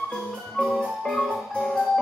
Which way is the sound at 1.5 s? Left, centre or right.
Centre.